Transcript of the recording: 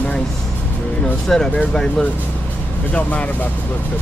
Nice, you know, setup. Everybody looks. It don't matter about the looks.